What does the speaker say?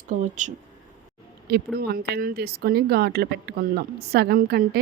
చేసుకోవచ్చు. ఇప్పుడు వంకాయలను తీసుకొని ఘాట్లు పెట్టుకుందాం. సగం కంటే.